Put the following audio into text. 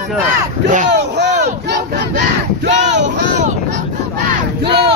Go home! Don't come back! Go home! Don't come back! Go.